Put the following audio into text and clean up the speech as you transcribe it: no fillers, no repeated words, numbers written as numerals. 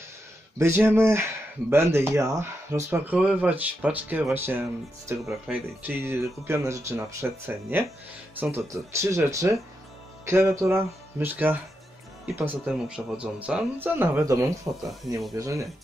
Będę ja rozpakowywać paczkę właśnie z tego Black Friday, czyli kupione rzeczy na przecenie. Są to trzy rzeczy: klawiatura, myszka i pasta termoprzewodząca, za nawet dobrą kwotę, nie mówię, że nie.